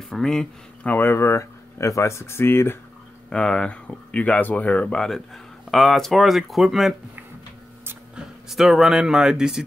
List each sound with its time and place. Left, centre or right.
0.1 s speech: centre
0.8 s speech: left
3.3 s speech: centre
4.9 s speech: centre
8.5 s speech: centre